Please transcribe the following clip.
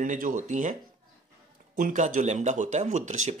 जो होती हैं उनका जो लैम्डा होता है वो दृश्य।